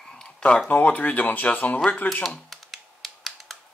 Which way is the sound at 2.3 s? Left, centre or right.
Centre.